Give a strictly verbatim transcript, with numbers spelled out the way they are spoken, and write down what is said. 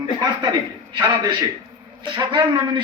পাঁচ তারিখে সারা দেশে সকল নমিনেশন।